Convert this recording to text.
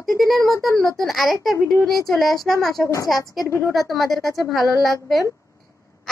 প্রতিদিনের মতন নতুন আরেকটা ভিডিও নিয়ে চলে আসলাম। আশা করছি আজকের ভিডিওটা তোমাদের কাছে ভালো লাগবে।